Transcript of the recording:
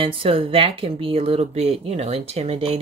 And so that can be a little bit, you know, intimidating.